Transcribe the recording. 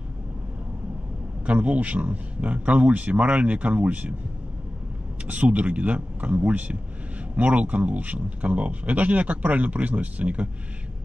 Convulsion, да, конвульсии, моральные конвульсии. Судороги, да, конвульсии. Moral convulsion, convulsion. Я даже не знаю, как правильно произносится, Ника.